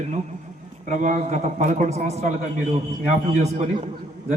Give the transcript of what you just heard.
ప్రభా, గత 11 సంవత్సరాలుగా మీరు జ్ఞాపకం చేసుకొని.